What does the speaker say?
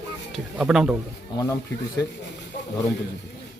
ঠিক আছে, আপনার নামটা বলবেন। আমার নাম ফিটু শেখ, ধরমপুর জিপি।